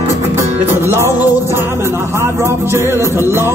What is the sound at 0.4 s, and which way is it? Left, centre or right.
Music, right.